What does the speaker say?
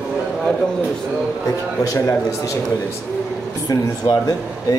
Arkamızda dursunlar. Peki, başarılar dileriz. Teşekkür ederiz. Üstünlüğünüz vardı.